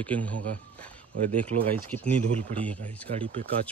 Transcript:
Checking होगा। और देख लो गाइस कितनी धूल पड़ी है गाइस गाड़ी पे, कांच।